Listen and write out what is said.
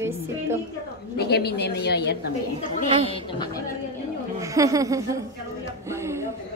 Dejé a mi nene yo ayer también. Solito, mi nene.